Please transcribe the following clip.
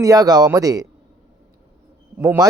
या गावामध्ये.